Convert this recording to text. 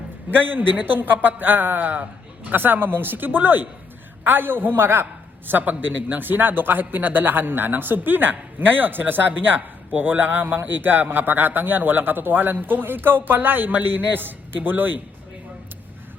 Gayon din itong kasama mong si Quiboloy. Ayaw humarap sa pagdinig ng Senado kahit pinadalahan na ng subpoena. Ngayon, sinasabi niya, puro lang ang mga paratang yan, walang katotohanan. Kung ikaw pala'y malinis, Quiboloy,